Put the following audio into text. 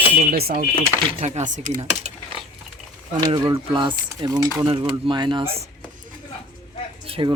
Voltage output ঠিকঠাক আছে কিনা, 15 ভোল্ট প্লাস এবং 15 ভোল্ট মাইনাস সেগুলো।